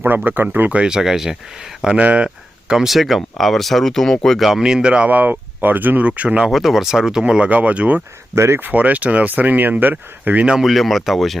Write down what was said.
પણ આપણે કંટ્રોલ કરી શકાય છે. અને કમસે કમ આ વર્ષા ઋતુમાં કોઈ ગામની અંદર આવા અર્જુન વૃક્ષો ના હોય તો વર્ષા ઋતુમાં લગાવવા જોઈએ. દરેક ફોરેસ્ટ નર્સરીની અંદર વિનામૂલ્યે મળતા હોય છે.